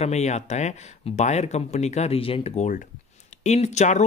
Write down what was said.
में ये आता है बायर कंपनी का रीजेंट गोल्ड। इन चारों।